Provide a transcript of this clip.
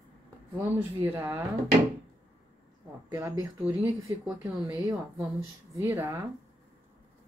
Vamos virar, ó, pela aberturinha que ficou aqui no meio, ó, vamos virar.